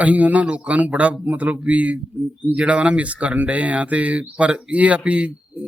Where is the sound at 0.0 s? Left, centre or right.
Right.